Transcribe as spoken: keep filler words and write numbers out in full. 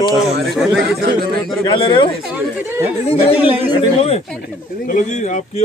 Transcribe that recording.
क्या ले रहे हो? बैटिंग लोगे? चलो जी आपकी।